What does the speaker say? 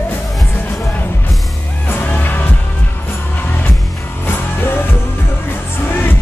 There's a million trees.